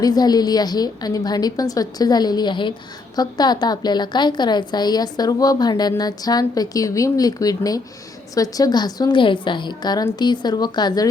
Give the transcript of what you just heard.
झालेली आहे आणि भांडी पण स्वच्छ झालेली आहेत. फक्त आता आपल्याला काय करायचं आहे, या सर्व भांड्यांना छानपैकी विम लिक्विडने स्वच्छ घासून घ्यायचं आहे, कारण ती सर्व काजळी.